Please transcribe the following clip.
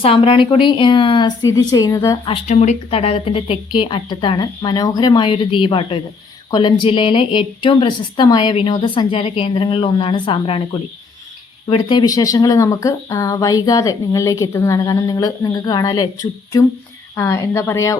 സാമ്പ്രാണിക്കൊടി സ്ഥിതി ചെയ്യുന്നത് അഷ്ടമുടി തടാകത്തിന്റെ തെക്കേ അറ്റത്താണ്. മനോഹരമായൊരു ദ്വീപാട്ടോ ഇത്. കൊല്ലം ജില്ലയിലെ ഏറ്റവും പ്രശസ്തമായ വിനോദസഞ്ചാര കേന്ദ്രങ്ങളിൽ ഒന്നാണ് സാമ്പ്രാണിക്കൊടി. ഇവിടുത്തെ വിശേഷങ്ങൾ നമുക്ക് വൈകാതെ നിങ്ങളിലേക്ക് എത്തുന്നതാണ്. കാരണം നിങ്ങൾക്ക് കാണാല്ലേ, ചുറ്റും എന്താ പറയുക,